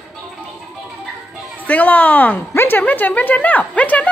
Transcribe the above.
Sing along. Rin-Jin, Rin-Jin, Rin-Jin now. Rin-Jin.